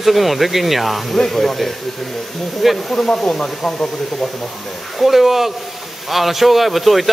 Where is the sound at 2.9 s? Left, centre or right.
Centre.